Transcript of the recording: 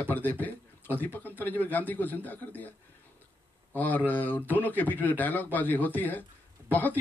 पर्दे पे, और दीपक अंतानी जी ने गांधी को जिंदा कर दिया। और दोनों के बीच में डायलॉग बाजी होती है, बहुत ही।